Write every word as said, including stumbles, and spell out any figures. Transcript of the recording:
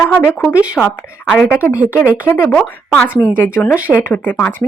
হবে খুবই সফট। আর এটাকে ঢেকে রেখে দেবো পাঁচ মিনিটের জন্য সেট হতে। পাঁচ মিনিট।